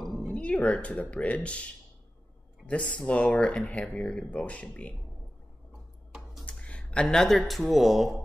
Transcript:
Nearer to the bridge, the slower and heavier your bow should be. Another tool